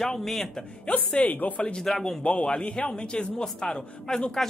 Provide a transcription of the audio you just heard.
Aumenta. Eu sei, igual eu falei de Dragon Ball, ali realmente eles mostraram, mas no caso